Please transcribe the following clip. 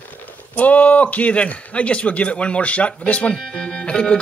Okay then, I guess we'll give it one more shot for this one. I think we're